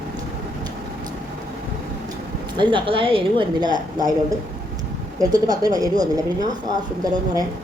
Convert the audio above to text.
അതിന് തക്കതായ എരിവ് വരുന്നില്ല വായിലോട്ട്. എടുത്തിട്ട് അത്രയും എരിവ് വന്നില്ല. പിന്നെ ഞാൻ ആ സുന്ദരം എന്ന് പറയാൻ.